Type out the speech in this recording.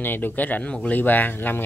Này được cái rãnh 1 ly 3, 5.